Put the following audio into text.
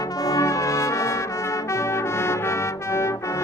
(no speech)